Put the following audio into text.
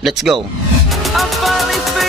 Let's go!